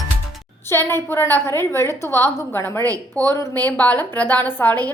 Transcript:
சென்னை புறநகரில் வெளுத்து வாங்கும் கனமழை. போரூர் மேம்பாலம் பிரதான சாலையில்